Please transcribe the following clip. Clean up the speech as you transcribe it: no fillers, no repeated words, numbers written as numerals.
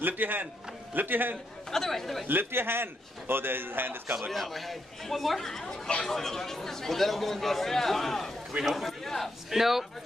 Lift your hand. Lift your hand. Other way, other way. Lift your hand. Oh, his hand is covered now. One more. Well, then I'm gonna get. Nope.